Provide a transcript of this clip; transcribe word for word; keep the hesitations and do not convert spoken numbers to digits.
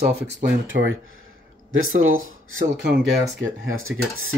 Self-explanatory. This little silicone gasket has to get sealed.